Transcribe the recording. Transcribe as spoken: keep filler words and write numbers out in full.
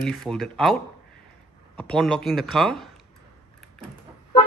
Folded out. Upon locking the car,